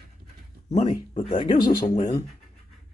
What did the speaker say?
money. But that gives us a win.